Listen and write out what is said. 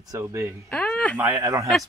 It's so big. I don't have